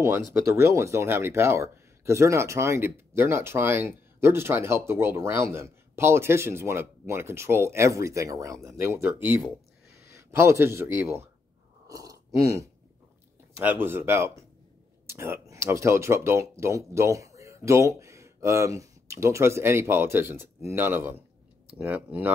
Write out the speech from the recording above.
Ones, but the real ones don't have any power because they're just trying to help the world around them. Politicians want to control everything around them. They're evil. Politicians are evil. That was it about. I was telling Trump, don't trust any politicians. None of them. Yeah,